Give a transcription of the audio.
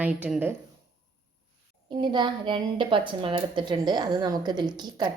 ആയിട്ടുണ്ട്. ഇനിതാ 2 പച്ചമുളക് എടുത്തിട്ടുണ്ട്. അത് നമുക്കിതിലേക്ക് കട്ട്